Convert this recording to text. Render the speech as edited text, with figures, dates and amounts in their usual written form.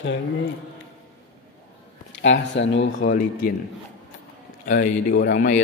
Ahsanul khaliqin. Di urang mah.